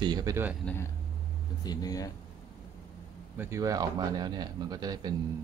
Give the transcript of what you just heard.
สีเข้าไปด้วยนะฮะเป็นสีเนื้อ เมื่อที่ว่าออกมาแล้วเนี่ยมันก็จะได้เป็น